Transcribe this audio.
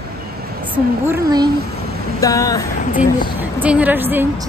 Сумбурный. Да. День рождения.